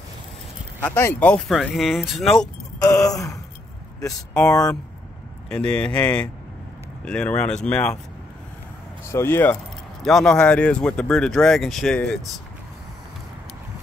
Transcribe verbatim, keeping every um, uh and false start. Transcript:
I think both front hands. Nope. Uh, this arm and then hand, and then around his mouth. So yeah, y'all know how it is with the bearded dragon sheds.